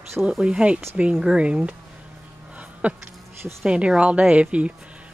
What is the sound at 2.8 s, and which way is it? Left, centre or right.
A woman's voice, centre.